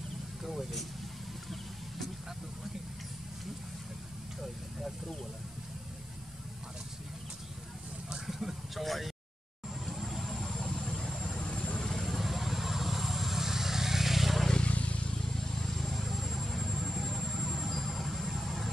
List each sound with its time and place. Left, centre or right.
0.4 s vehicle: centre
4.4 s vehicle: centre
8.3 s vehicle: centre
10.7 s vehicle: centre
11.1 s vehicle: centre
11.4 s vehicle: left
11.8 s vehicle: centre
12.2 s vehicle: centre
14.6 s vehicle: left
15.2 s vehicle: centre
15.9 s vehicle: centre